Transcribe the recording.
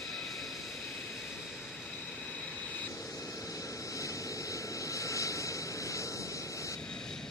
(no speech)